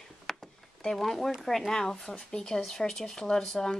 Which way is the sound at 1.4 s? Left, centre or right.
Centre.